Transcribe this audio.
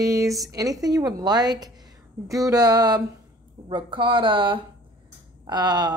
Anything you would like, Gouda, ricotta,